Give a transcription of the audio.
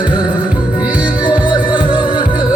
잊고.